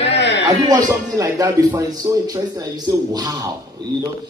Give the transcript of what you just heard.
Have you watched something like that before? It's so interesting, and you say, wow, you know.